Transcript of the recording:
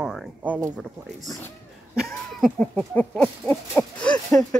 All over the place.